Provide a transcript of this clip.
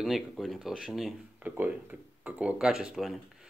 Какой они толщины, какого качества они.